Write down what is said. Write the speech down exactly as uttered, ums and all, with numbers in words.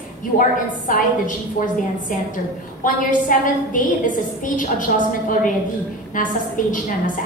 You are inside the G-Force Dance Center. On your seventh day, this is stage adjustment already. Nasa stage na, nasa.